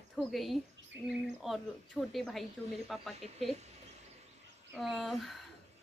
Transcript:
हो गई। और छोटे भाई जो मेरे पापा के थे।